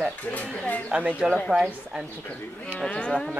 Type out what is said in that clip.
I made jollof rice and chicken, which is like a